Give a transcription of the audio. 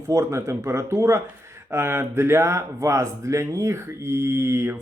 Комфортна температура для вас, для ніг і.